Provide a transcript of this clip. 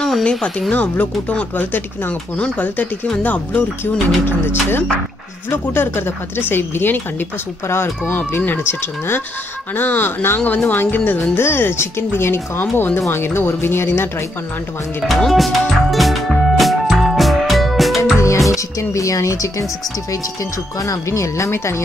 உடனே பார்த்தீங்கன்னா அவ்வளோ கூட்டம். 12:30க்கு நாங்கள் போனோம். 12:30க்கு வந்து அவ்வளோ ஒரு க்யூ நின்றுட்டு இருந்துச்சு. இவ்வளோ கூட்டம் இருக்கிறத பார்த்துட்டு சரி பிரியாணி கண்டிப்பாக சூப்பராக இருக்கும் அப்படின்னு நினச்சிட்டு இருந்தேன். ஆனால் நாங்கள் வந்து வாங்கியிருந்தது வந்து சிக்கன் பிரியாணி காம்போ வந்து வாங்கியிருந்தோம். ஒரு பிரியாணி தான் ட்ரை பண்ணலான்ட்டு வாங்கியிருந்தோம். Mutton biryani, chicken biryani, chicken 65, chicken சுக்கான் அப்படின்னு எல்லாமே தனியாக.